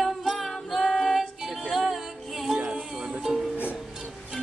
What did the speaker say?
Mama's good looking. Yes, so I misunderstood.